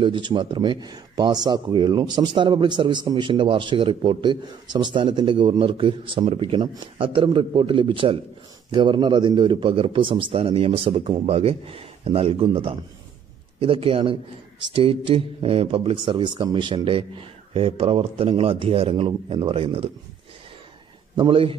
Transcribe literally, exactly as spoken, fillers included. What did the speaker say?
ആലോചിച്ച് മാത്രമേ പാസ്സാക്കുകയുള്ളൂ. സംസ്ഥാന പബ്ലിക് സർവീസ് കമ്മീഷന്റെ വാർഷിക റിപ്പോർട്ട് സംസ്ഥാനത്തിന്റെ ഗവർണർക്ക് സമർപ്പിക്കണം. അത്തരം റിപ്പോർട്ട് ലഭിച്ചാൽ ഗവർണർ അതിന്റെ ഒരു പകർപ്പ് സംസ്ഥാന നിയമസഭയ്ക്ക് മുമ്പാകെ നൽകുന്നതാണ്. ഇതൊക്കെയാണ് state public service കമ്മീഷന്റെ പ്രവർത്തനങ്ങളും അധികാരങ്ങളും എന്ന് പറയുന്നത്. നമ്മൾ.